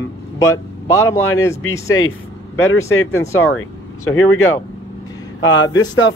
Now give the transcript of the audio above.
But bottom line is, be safe. Better safe than sorry. So here we go. This stuff